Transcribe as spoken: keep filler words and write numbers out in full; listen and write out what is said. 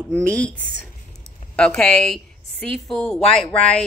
Meats, okay, seafood, white rice.